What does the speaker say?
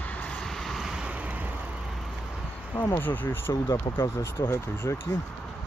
A może się jeszcze uda pokazać trochę tej rzeki.